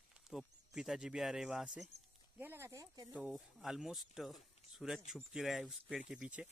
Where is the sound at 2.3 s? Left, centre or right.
Right.